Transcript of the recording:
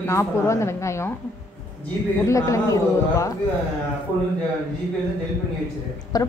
40 ரூபா அந்த வெங்காயம். உருளைக்கிழங்கு 20 ரூபா. அப்புறம்.